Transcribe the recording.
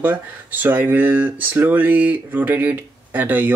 So I will slowly rotate it at a